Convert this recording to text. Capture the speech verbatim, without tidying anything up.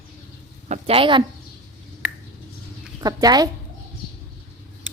ขอบใจก่อน ขอบใจ.